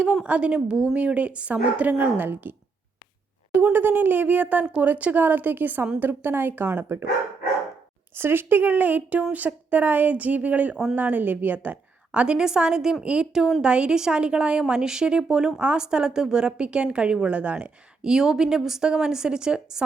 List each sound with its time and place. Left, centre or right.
0.0 s speech: centre; by 7.0 s right
8.1 s a woman's voice: right
18.0 s a woman's voice: centre